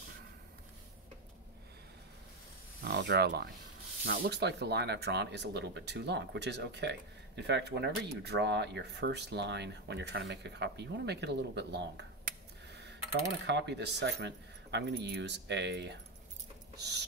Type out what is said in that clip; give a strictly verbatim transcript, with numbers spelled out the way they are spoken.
I'll draw a line. Now it looks like the line I've drawn is a little bit too long, which is okay. In fact, whenever you draw your first line when you're trying to make a copy, you want to make it a little bit long. If I want to copy this segment, I'm going to use a